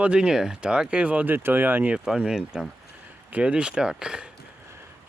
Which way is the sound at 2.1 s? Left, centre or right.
Centre.